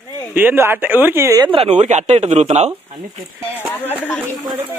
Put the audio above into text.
ఏంది అట్ట ఊరికి ఏంద్రా నువ్వు ఊరికి అట్ట ఇటు తిరుగుతున్నావు?